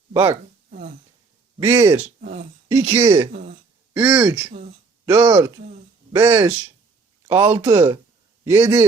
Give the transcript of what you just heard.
Bak. 1, 2, 3, 4, 5, 6, 7.